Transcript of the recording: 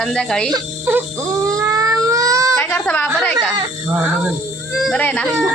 संध्याकाळी काय करता बा? बरं आहे का? बरं आहे ना?